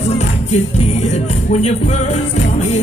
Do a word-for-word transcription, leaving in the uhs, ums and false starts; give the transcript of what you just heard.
Like you did when you first come in.